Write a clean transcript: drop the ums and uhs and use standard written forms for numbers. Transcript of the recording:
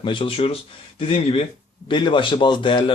Yapmaya çalışıyoruz. Dediğim gibi belli başlı bazı değerler.